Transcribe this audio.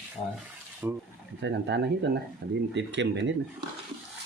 ใส่น้ำตาลนะนิดก่อนนะอันนี้มันติดเค็มไปนิดนะ